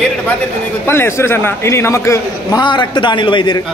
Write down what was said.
ಪಲ್ಲೆ ಸುರೇಶಣ್ಣ, ಇನಿ ನಮಕ್ ಮಹಾ ರಕ್ತದಾನಿಲು ವೈದ್ಯರು.